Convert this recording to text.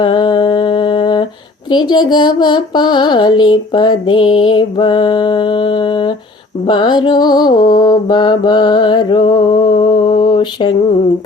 ತ್ರಿಜಗವ ಪಾಲಿಪ ದೇವ, ಬಾರೋ ಬಾಬಾರೋ.